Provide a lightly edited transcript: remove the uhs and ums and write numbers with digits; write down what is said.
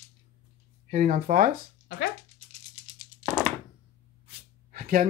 Hitting on 5s. Okay. Again,